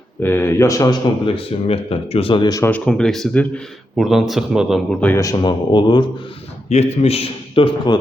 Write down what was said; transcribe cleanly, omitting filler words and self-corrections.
Yaşayış kompleksi ümumiyyətlə gözəl yaşayış kompleksidir. Buradan çıxmadan burada yaşamaq olur. 74 kvadrat.